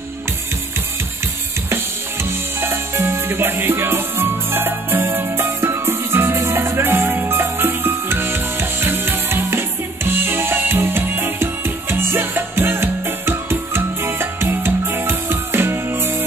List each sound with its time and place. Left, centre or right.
2.6 s music: right